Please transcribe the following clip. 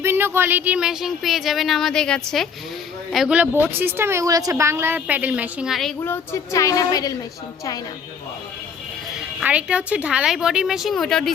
বিভিন্ন কোয়ালিটির মেশিন পেয়ে যাবেন আমাদের কাছে। এগুলো বোর্ড সিস্টেম, এগুলো হচ্ছে বাংলা প্যাডেল মেশিন, আর এগুলো হচ্ছে China pedal machine, China. আরেকটা হচ্ছে ঢালাই বডি মেশিন, ওটাও।